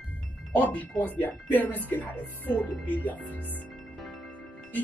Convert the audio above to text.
All because their parents cannot afford to pay their fees.